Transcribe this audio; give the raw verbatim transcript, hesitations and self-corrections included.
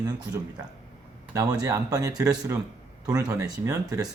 있는 구조입니다. 나머지 안방에 드레스룸, 돈을 더 내시면 드레스.